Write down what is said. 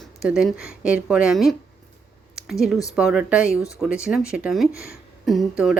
তো দেন এরপরে আমি যে লুজ পাউডারটা ইউজ করেছিলাম সেটা আমি তো।